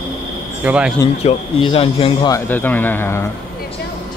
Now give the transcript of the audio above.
90913千块，在中原那。